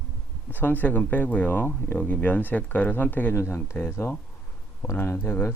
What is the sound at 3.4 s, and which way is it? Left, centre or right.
Speech, left.